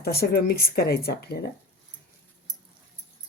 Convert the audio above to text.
आता सगळं मिक्स करायचं आपल्याला.